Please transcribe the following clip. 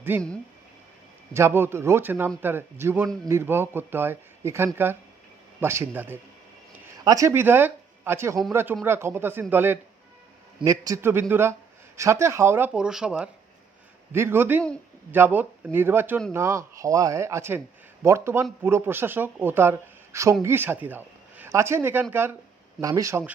দিন যাবৎ রোজ নাম তার জীবন নির্বাহ করতে হয় এখানকার বাসিন্দাদের। আছে বিধায়ক, আছে হোমরা চোমরা ক্ষমতাসীন দলের নেতৃত্ববিন্দুরা, সাথে হাওড়া পৌরসভার দীর্ঘদিন যাবৎ নির্বাচন না হওয়ায় আছেন বর্তমান পুর প্রশাসক ও তার সঙ্গী সাথীরাও আছেন এখানকার নামী।